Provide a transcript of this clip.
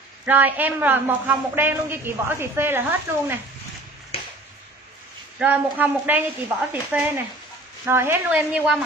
Rồi em rồi một hồng một đen luôn cho chị Võ Thị Phê là hết luôn nè. Rồi một hồng một đen cho chị Võ Thị Phê nè. Rồi hết luôn em Nhi qua.